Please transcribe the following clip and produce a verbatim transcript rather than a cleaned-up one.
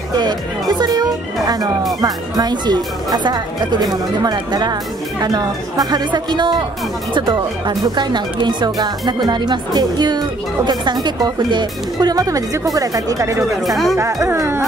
て、でそれをあの、まあ、毎日朝だけでも飲んでもらったら、あの、まあ、春先のちょっとあの不快な現象がなくなりますっていうお客さんが結構多くて、これをまとめてじゅっこぐらい買っていかれるお客さんとか、うん。